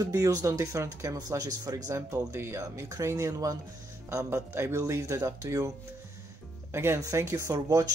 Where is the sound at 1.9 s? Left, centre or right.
Right.